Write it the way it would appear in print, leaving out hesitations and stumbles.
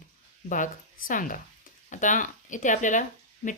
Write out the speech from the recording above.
भाग सांगा. आता इथे आपल्याला.